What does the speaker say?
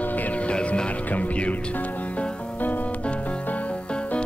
It does not compute.